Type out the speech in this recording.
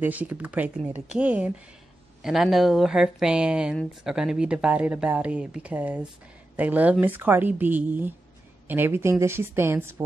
That she could be pregnant again. And I know her fans are going to be divided about it because they love Miss Cardi B and everything that she stands for.